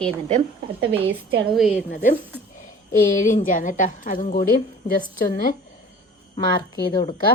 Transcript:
ചെയ്യുന്നുണ്ട്. അടുത്ത വേസ്റ്റ് അളവ് വരുന്നത് 7 ഇഞ്ചാണ് കേട്ടോ. അതും കൂടി ജസ്റ്റ് ഒന്ന് മാർക്ക് ചെയ്ത് കൊടുക്കുക.